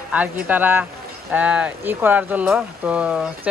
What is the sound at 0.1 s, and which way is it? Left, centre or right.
Speech, centre.